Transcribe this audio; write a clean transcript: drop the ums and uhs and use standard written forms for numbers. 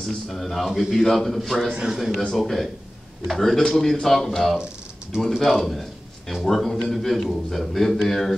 And I'll get beat up in the press and everything, that's okay. It's very difficult for me to talk about doing development and working with individuals that have lived there.